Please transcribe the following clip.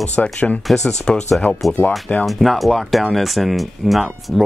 Section. This is supposed to help with lockdown. Not lockdown as in not